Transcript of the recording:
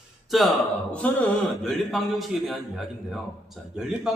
자, 우선은 연립방정식에 대한 이야기인데요. 자,